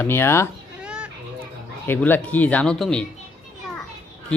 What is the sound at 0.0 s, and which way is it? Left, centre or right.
Speech, centre.